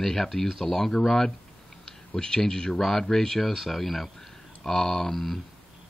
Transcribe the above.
They have to use the longer rod, which changes your rod ratio. So, you know.